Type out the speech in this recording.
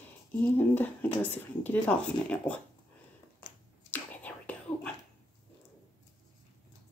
And I gotta see if I can get it off now. Okay, there we go.